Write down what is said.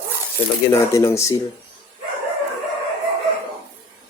So lagyan natin ng seal.